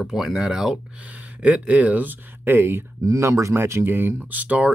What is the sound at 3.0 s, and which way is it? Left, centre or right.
Speech, right.